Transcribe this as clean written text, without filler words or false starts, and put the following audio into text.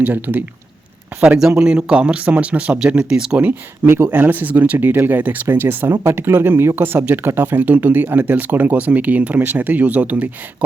జరుగుతుంది. For example, నేను commerce సంబంధించిన సబ్జెక్ట్ని తీసుకొని మీకు అనాలిసిస్ గురించి డీటెయిల్గా అయితే ఎక్స్ప్లెయిన్ చేస్తాను. పర్టికులర్గా మీ యొక్క subject cut off ఎంత ఉంటుంది అని తెలుసుకోవడం కోసం మీకు ఈ ఇన్ఫర్మేషన్ అయితే యూజ్ అవుతుంది.